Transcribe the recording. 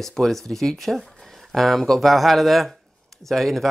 Spoilers for the future. We've got Valhalla there. So in the